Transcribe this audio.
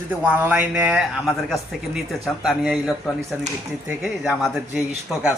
যদি অনলাইনে আমাদের কাছ থেকে নিতে চান, তানিয়া electronics and electric থেকে, এই যে আমাদের যে স্টক আছে।